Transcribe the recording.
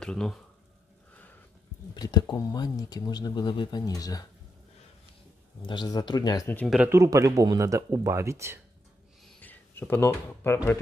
Но при таком маннике можно было бы пониже. Даже затрудняюсь. Но температуру по-любому надо убавить, чтобы оно.